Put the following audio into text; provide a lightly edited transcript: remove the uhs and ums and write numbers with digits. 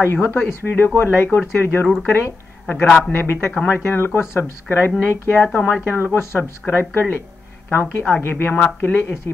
आई हो तो इस वीडियो को लाइक और शेयर जरूर करें। अगर आपने अभी तक हमारे चैनल को सब्सक्राइब नहीं किया है तो हमारे चैनल को सब्सक्राइब कर ले, क्योंकि आगे भी हम आपके लिए ऐसी।